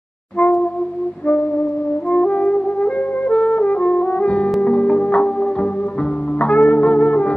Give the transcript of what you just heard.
(no speech)